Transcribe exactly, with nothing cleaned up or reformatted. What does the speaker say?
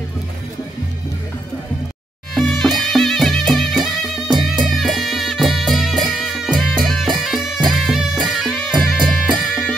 (no speech)